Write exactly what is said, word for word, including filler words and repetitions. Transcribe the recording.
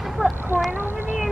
Put corn over there.